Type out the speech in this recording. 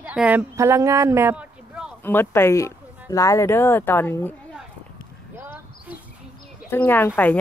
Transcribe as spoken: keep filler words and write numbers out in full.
แม่พลังงานแม่หมดไปหลายเลยเด้อตอนทั้งย่างไป